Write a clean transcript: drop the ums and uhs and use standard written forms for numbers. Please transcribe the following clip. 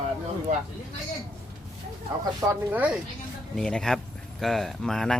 เอาขั้นตอนหนึ่งเลย นี่นะครับ ก็มานั่ง